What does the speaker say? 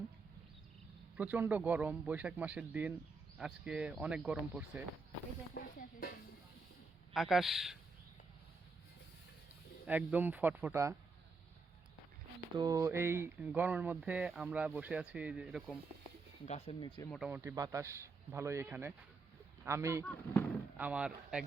প্রচণ্ড গরম, বৈশাখ মাসের দিন, আজকে অনেক গরম পড়ছে। আকাশ একদম ফটফটা। তো এই গরমের মধ্যে আমরা বসে আছি যে এরকম গাছের নিচে, মোটামুটি বাতাস ভালোই এখানে। আমি আমার এক।